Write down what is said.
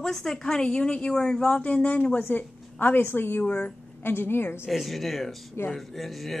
What was the kind of unit you were involved in then? Was it, obviously you were engineers. Engineers. Yeah. We're engineers.